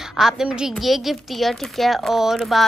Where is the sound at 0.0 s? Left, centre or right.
Centre.